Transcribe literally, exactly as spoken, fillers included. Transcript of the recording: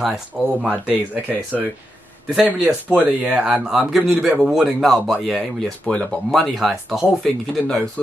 Heist, oh my days. Okay, so this ain't really a spoiler, yeah, and I'm giving you a bit of a warning now, but yeah, ain't really a spoiler, but Money Heist, the whole thing, if you didn't know, it's